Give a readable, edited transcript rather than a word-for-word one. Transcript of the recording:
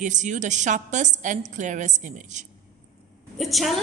Gives you the sharpest and clearest image. The challenge.